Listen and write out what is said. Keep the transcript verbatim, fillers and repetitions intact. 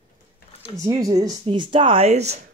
is uses these dies.